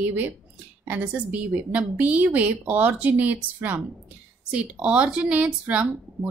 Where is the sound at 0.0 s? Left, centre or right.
Right.